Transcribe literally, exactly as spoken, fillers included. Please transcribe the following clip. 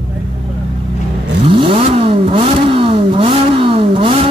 (no speech)